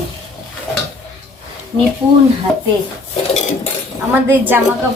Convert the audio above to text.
নিপুণ হাতে আমাদের জামা।